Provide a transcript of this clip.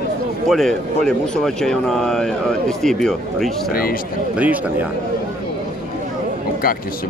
Polje Busovača i ona, gdje si ti bio? Ričica, jel? Brištan. Brištan, ja. U kakti su.